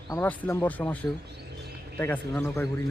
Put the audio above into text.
আমরা আসছিলাম বর্ষা মাসেও, টাকা ছিল না, নৌকায় ঘুরি।